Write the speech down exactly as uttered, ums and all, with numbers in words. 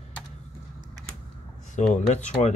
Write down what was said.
So let's try.